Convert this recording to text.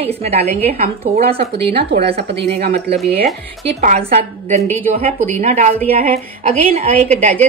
इसमें डालेंगे हम थोड़ा सा पुदीना। थोड़ा सा पुदीने का मतलब ये है कि 5-7 डंडी जो है पुदीना डाल दिया है। अगेन एक